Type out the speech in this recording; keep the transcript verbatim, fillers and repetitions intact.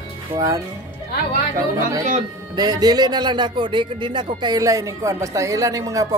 Kuan. Ah, wa Di, dili na lang nako, di, di na ko kailay ning kuan, basta ila ning mga.